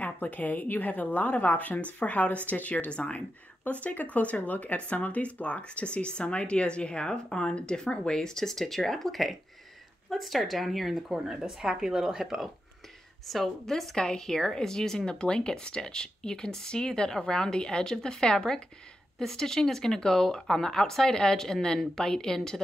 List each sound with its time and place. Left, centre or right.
0.0 s a woman's voice: left; by 11.1 s centre
11.1 s speech: centre
13.3 s speech: centre